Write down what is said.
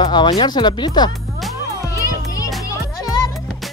¿A bañarse en la pileta? Sí.